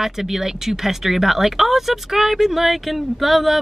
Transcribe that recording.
To be like too pestery about like, oh, subscribe and like and blah blah.